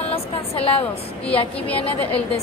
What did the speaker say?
Los cancelados y aquí viene el